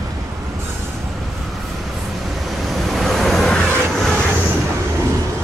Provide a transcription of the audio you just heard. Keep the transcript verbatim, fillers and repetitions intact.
(no speech)